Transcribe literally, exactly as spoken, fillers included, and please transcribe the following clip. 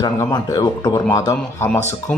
நான்காம் ஆண்டு அக்டோபர் மாதம் ஹமாஸுக்கும்.